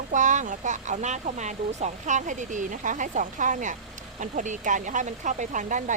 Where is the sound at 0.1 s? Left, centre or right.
Right.